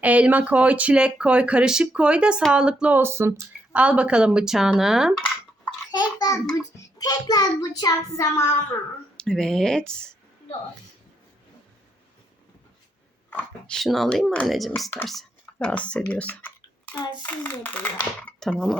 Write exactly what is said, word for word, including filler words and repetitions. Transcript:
Elma koy, çilek koy, karışık koy da sağlıklı olsun. Al bakalım bıçağını. Tekrar, bu, tekrar bıçak zamanı. Evet. Dur. Şunu alayım mı anneciğim istersen? Rahatsız ediyorsa. Rahatsız ediyor. Tamam.